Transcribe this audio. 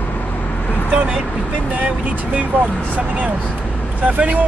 We've done it, we've been there, we need to move on to something else. So if anyone